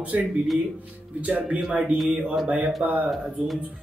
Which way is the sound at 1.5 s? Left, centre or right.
Right.